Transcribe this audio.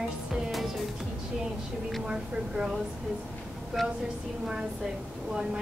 Nurses or teaching, it should be more for girls because girls are seen more as like, well, in my